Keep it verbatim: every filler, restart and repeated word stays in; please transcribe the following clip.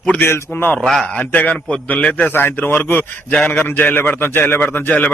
తేల్చుకుందాం రా. అంతేగాని పొద్దున్న లేతే సాయంత్రం వరకు జగన్ గారిని జైల్లో పెడతాం, జైల్లో పెడతాం, జైల్లో.